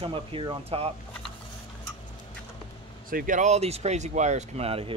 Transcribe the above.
Come up here on top. So you've got all these crazy wires coming out of here.